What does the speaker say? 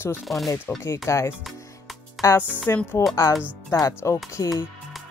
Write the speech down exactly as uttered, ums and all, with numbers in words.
Toast on it, okay guys? As simple as that, okay.